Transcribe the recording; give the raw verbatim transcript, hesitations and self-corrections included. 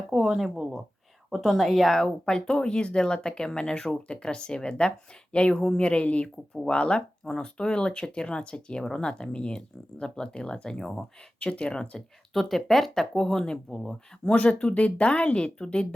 Такого не було. Ото на- я у пальто їздила, таке в мене жовте, красиве, да? Я його в Мірелії купувала, воно стоїло чотирнадцять євро. Вона там мені заплатила за нього чотирнадцять. То тепер такого не було. Може, туди далі, туди.